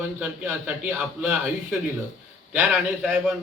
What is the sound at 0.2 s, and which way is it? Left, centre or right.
Speech, centre.